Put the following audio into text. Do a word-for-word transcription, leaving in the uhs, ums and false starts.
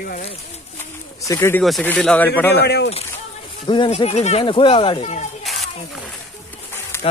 सेक्युरिटीको सेक्युरिटीलाई अगाडि पठाउन। दुईजना सेक्युरिटी छैन खोइ अगाडि।